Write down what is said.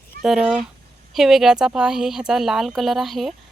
तर हे वेगळा चाफा आहे, ह्याचा लाल कलर आहे.